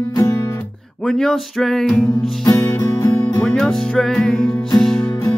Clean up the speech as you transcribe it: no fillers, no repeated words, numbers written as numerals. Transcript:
When you're strange, when you're strange.